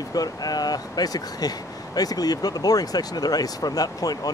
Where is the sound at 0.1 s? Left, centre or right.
Left.